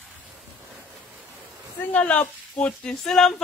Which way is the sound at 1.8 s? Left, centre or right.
Centre.